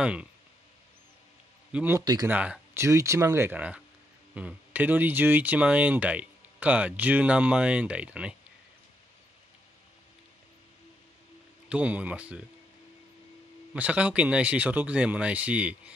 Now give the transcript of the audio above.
もっといくな。11万ぐらいかな。うん。手取り11万円台か、十何万円台だね。どう思います？まあ、社会保険ないし、所得税もないし、